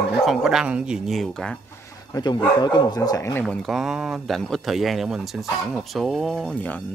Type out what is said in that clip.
Cũng không có đăng gì nhiều cả. Nói chung chỉ tới cái mùa sinh sản này mình có dành một ít thời gian để mình sinh sản một số nhện.